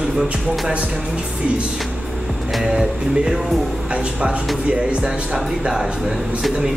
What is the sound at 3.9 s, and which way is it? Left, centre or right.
Music, right.